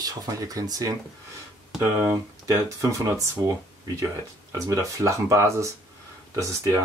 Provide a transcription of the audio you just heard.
Ich hoffe mal, ihr könnt sehen. Der 502 Videohead. Also mit der flachen Basis. Das ist der.